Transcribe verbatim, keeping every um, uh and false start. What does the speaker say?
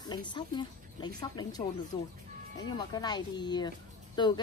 Đánh sóc nhá, đánh sóc đánh trồn được rồi. Đấy, nhưng mà cái này thì từ cái